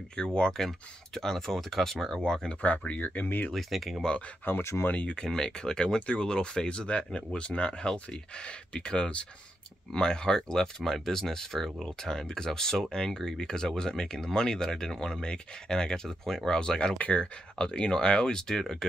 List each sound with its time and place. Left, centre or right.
0.1 s speech: centre
2.6 s speech: left
3.5 s speech: centre
4.5 s speech: left
4.9 s speech: left